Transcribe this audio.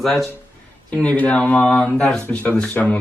Aç. Şimdi bir de aman ders mi çalışacağım.